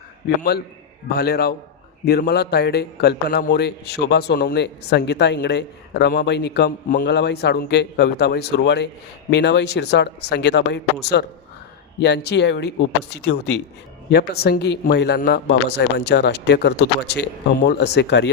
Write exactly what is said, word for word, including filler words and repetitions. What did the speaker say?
विमल भालेराव, निर्मला तायडे, कल्पना मोरे, शोभा सोनवणे, संगीता इंगडे, रमाबाई निकम, मंगलाबाई साळुंके, कविताबाई सुरवाडे, मीनाबाई शिरसाड, संगीताबाई ठोसर यांची यावेळी उपस्थिती होती. या प्रसंगी महिलांना बाबासाहेबांच्या राष्ट्रीय कर्तृत्वाचे अमोल असे कार्य.